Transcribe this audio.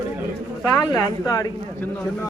చాలే అంతా అడిగినారు.